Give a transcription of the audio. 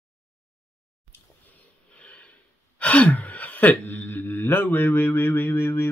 Hello.